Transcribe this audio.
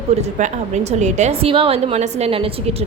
புரிஞ்சுப்பேன் அப்படின்னு சொல்லிட்டு சிவா வந்து மனசுல நினைச்சுக்கிட்டு.